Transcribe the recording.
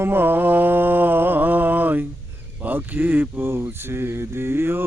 পাখি পৌঁছে দিও।